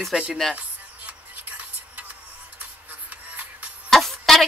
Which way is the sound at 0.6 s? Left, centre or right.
Right.